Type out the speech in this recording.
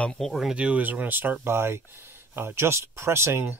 What we're going to do is we're going to start by just pressing